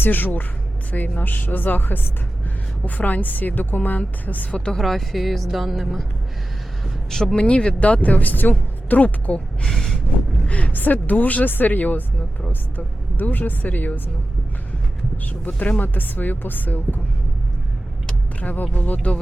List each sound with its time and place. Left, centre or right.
0.0 s a woman's voice: left
4.8 s a woman's voice: centre
7.1 s speech: centre
7.3 s a woman's voice: centre
9.6 s a sound: centre
10.4 s a woman's voice: left
15.2 s a woman's voice: left
18.3 s a woman's voice: left